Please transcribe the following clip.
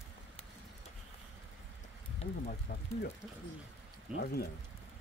향수 맛이 다 틀려. 맛있네.